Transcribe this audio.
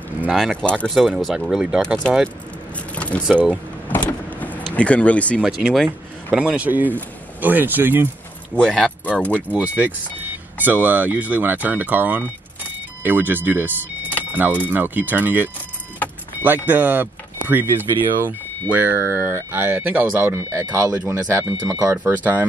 9 o'clock or so, and it was like really dark outside, and so you couldn't really see much anyway. But I'm going to show you, go ahead and show you what happened or what was fixed. So usually when I turned the car on, it would just do this, and I would keep turning it. Like the previous video where I think I was out at college when this happened to my car the first time.